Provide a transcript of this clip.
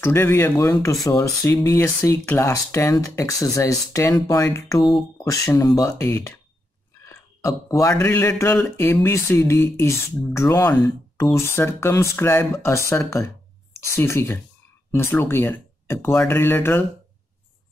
Today we are going to solve CBSE class 10th exercise 10.2 question number 8. A quadrilateral ABCD is drawn to circumscribe a circle. See figure. Let's look here. A quadrilateral.